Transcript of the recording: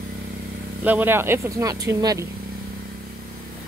Level it out if it's not too muddy.